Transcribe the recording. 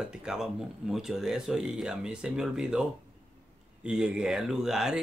Platicaba mucho de eso y a mí se me olvidó. Y llegué al lugar.